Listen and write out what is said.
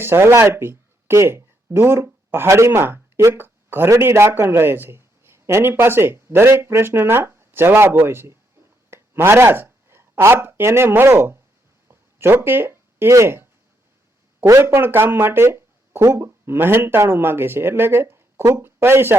સલાહ આપી કે દૂર પહાડીમાં એક ઘરડી ડાકણ રહે છે, એની પાસે દરેક પ્રશ્નના જવાબ હોય છે. મહારાજ, આપ એને મળો. જોકે એ કોઈ પણ કામ માટે ખૂબ મહેનતાણું માગે છે, એટલે કે ખૂબ પૈસા.